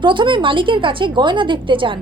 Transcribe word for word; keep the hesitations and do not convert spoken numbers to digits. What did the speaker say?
প্রথমে মালিকের কাছে গয়না দেখতে চান।